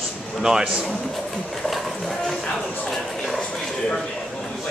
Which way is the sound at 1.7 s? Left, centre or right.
Centre.